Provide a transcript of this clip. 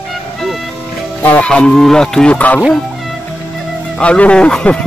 Alhamdulillah 7 karung. Aduh.